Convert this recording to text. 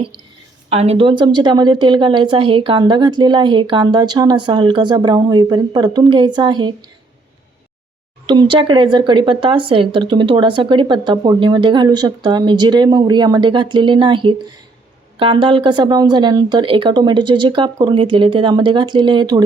आणि 2 चमचे त्यामध्ये तेल घालायचं आहे. कांदा घातलेला आहे. कांदा छान असा हलकासा ब्राऊन होईपर्यंत परतून घ्यायचा आहे. तुमच्याकडे जर कढीपत्ता असेल तर तुम्ही थोडासा कढीपत्ता फोडणीमध्ये घालू शकता. मी जिरे, मोहरी यामध्ये घातलेले नाहीत. कांदा हलकासा ब्राऊन झाल्यानंतर एका टोमॅटोचे जे काप करून घेतलेले ते त्यामध्ये घातलेले आहे. थोडी.